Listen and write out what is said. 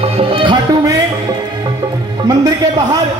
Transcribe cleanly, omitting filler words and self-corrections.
खाटू में मंदिर के बाहर।